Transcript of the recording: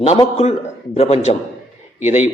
நமக்குள் பிரபஞ்சம். இதை